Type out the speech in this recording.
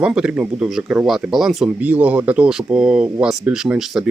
Вам потрібно буде вже керувати балансом білого для того, щоб у вас більш-менш.